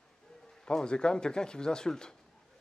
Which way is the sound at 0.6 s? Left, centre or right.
Centre.